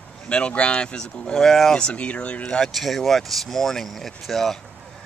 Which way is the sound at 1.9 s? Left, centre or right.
Left.